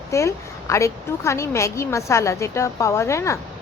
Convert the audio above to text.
তেল আর একটুখানি ম্যাগি মশালা যেটা পাওয়া যায় না।